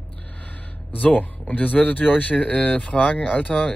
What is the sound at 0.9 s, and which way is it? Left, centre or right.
Speech, left.